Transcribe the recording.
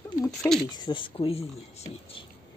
Tô muito feliz com essas coisinhas, gente.